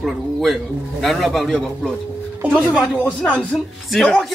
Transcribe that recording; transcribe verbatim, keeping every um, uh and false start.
Plot we. Nanula pa luya kwa plot. Josephat osina nsin. Sina.